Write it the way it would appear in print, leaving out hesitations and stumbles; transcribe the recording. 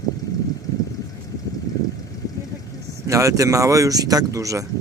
No ale te małe już i tak duże.